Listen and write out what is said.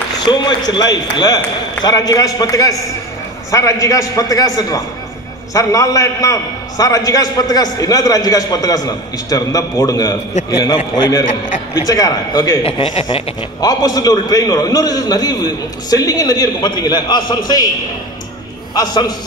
So much life இல்ல sir. 5 காசு 10 காசு சார், 5 காசு 10 காசுன்றான் சார். 4 8 சார், 5 காசு 10 காசு. என்னது 5 காசு 10 காசுனா? இஷ்டம் இருந்தா போடுங்க, இல்லைன்னா போயினே இருங்க. பிச்சைக்காரன். ஓகே, ஆப்போசிட்ல ஒரு ட்ரெயின் வரும். இன்னொரு நிறைய செல்லிங்க நிறைய இருக்கும் பாத்தீங்களா? ஆ சம்சை ஆ சம்.